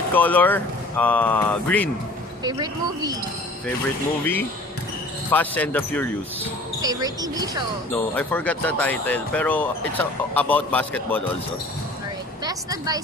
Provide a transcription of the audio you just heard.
Color, green. Favorite movie? Favorite movie? Fast and the Furious. Favorite TV show? No, I forgot the title, pero it's about basketball also. Alright. Best advice.